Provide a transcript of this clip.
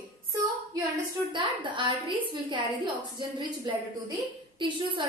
So you understood that the arteries will carry the oxygen rich blood to the tissues or